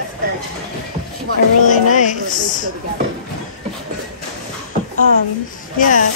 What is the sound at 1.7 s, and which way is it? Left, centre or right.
Speech, left.